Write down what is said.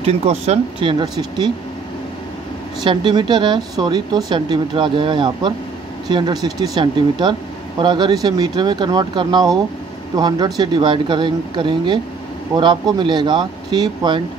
15 question 360 centimetre है, sorry, तो centimetre आ जाएगा यहाँ पर 360 सेंटीमीटर। और अगर इसे मीटर में कन्वर्ट करना हो तो 100 से डिवाइड करेंगे और आपको मिलेगा 3.